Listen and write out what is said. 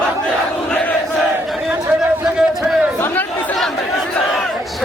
জেগেছে রে জেগেছে।